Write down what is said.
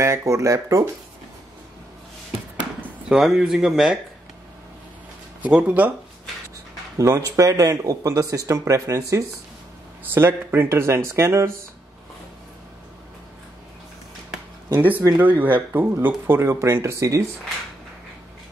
Mac or laptop. So I'm using a Mac. Go to the Launchpad and open the system preferences. Select printers and scanners. In this window you have to look for your printer series.